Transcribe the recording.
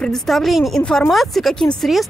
Предоставление информации, каким средством.